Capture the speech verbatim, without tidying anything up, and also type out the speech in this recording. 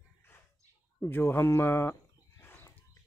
जो हम।